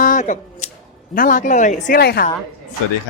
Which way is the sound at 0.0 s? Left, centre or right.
Centre.